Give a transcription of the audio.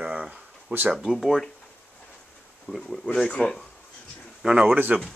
What's that, Blueboard? What do they call it? No, what is the